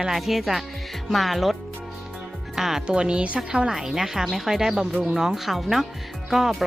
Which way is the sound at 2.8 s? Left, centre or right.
Right.